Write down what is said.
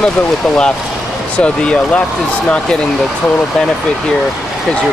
Of it with the left. So the left is not getting the total benefit here because you're